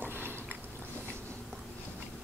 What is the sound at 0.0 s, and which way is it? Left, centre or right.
Biting, right.